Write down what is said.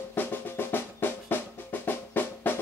(no speech)